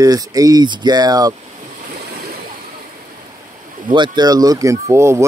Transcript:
This age gap, what they're looking for, what